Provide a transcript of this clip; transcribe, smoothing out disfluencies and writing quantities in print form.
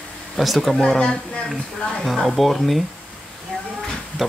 Lepas tu kamu orang obor ni.